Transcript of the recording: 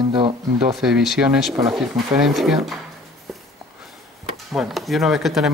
12 divisiones para la circunferencia. Bueno, y una vez que tenemos